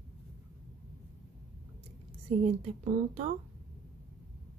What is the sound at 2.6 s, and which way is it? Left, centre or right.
Speech, right.